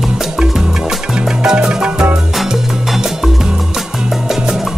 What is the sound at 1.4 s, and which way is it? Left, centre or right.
Salsa music, centre.